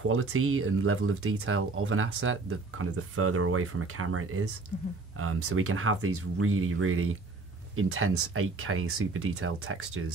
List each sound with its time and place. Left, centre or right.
0.0 s speech: right